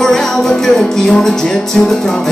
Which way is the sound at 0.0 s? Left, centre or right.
Centre.